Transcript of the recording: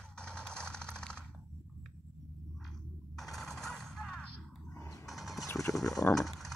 Switch over to armor.